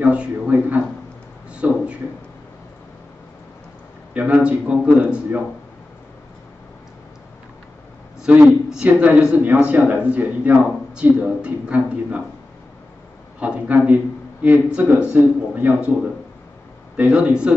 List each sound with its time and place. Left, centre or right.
0.0 s a man's voice: centre
1.5 s a sound: centre
4.1 s a man's voice: centre
8.2 s a man's voice: centre
13.4 s a man's voice: centre
16.9 s a man's voice: centre